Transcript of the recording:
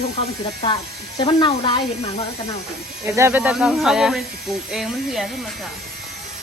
ของเขามันสิรับตาแต่มันเน่าได้เห็นหมากน้อยมันก็เน่าสิ เดี๋ยวจะเป็นตะกร้อง เขาบ่แม่นสิปลูกเองมันเหี่ยธรรมชาติ